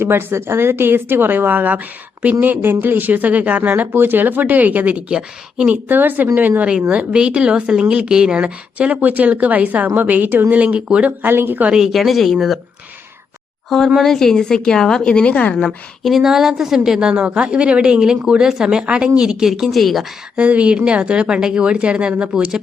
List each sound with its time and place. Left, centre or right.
0.0 s a woman's voice: right
5.9 s a woman's voice: right
6.6 s a woman's voice: centre; by 11.7 s right
11.7 s speech: centre
13.7 s a woman's voice: centre; by 15.5 s left
15.5 s a woman's voice: centre
20.3 s a woman's voice: right